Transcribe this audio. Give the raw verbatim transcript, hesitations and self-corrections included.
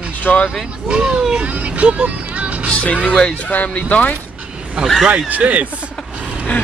He's driving. Seen where his family died. Oh, great, cheers.